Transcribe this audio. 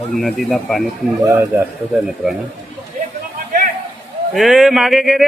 नदीला पाणी पण जरा जास्तच आहे मित्रांनो. ए, मागे गे रे.